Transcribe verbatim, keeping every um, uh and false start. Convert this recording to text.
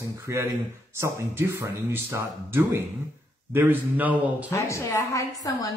And creating something different and you start doing, there is no alternative. Actually, I had someone